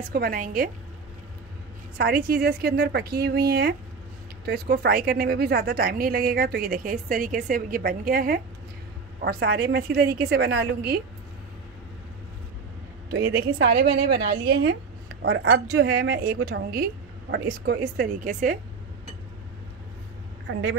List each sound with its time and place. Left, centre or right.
0.1 s a woman's voice: right
2.0 s a woman's voice: right
13.1 s a woman's voice: right
20.5 s speech: right